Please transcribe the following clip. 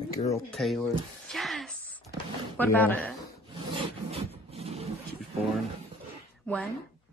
Girl Taylor. Yes. What about it? She was born. When?